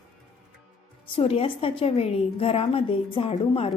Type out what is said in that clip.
सूर्यास्ताच्या वेळी घरामध्ये झाडू मारून.